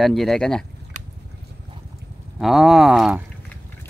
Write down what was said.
Lên gì đây cả nhà? Đó.